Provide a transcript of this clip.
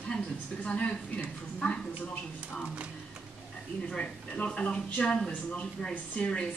Independence, because I know, for a fact there was a lot of, a lot of journalism, a lot of very serious.